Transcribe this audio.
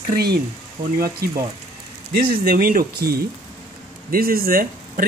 Screen on your keyboard. This is the window key. This is the